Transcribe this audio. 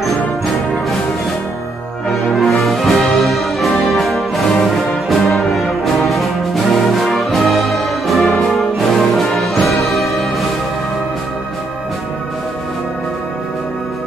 (no speech)